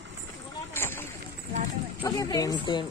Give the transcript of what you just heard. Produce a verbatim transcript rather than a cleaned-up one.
Okay friends.